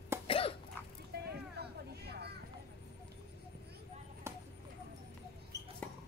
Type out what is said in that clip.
พี่เต้ไม่ต้องบริจาค